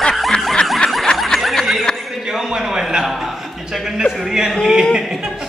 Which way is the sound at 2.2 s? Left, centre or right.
Centre.